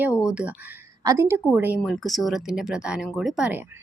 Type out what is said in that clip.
ഓതുക. അതിന്റെ കൂടെ ഈ മുൽക്ക് സൂറത്തിന്റെ പ്രധാനം കൂടി പറയാം.